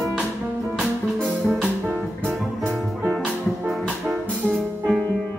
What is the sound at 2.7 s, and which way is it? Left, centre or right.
Music, centre.